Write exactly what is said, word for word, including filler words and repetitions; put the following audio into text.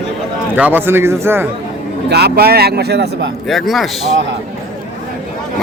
গাব আছে নাকি চাচা? গাব ভাই এক মাসের আছে বা। এক মাস? হ্যাঁ।